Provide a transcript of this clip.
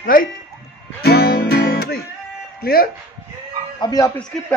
Right? 1 2 3, clear? अभी आप इसकी।